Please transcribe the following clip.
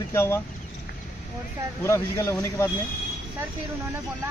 क्या हुआ? और सर पूरा फिजिकल होने के बाद में? सर फिर उन्होंने बोला।